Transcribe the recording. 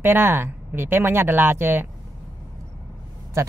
Peb na, vim peb muaj nyaj dollar ces txawm.